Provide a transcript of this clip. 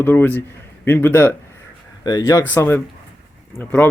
Дорозі. Він буде як саме правильно.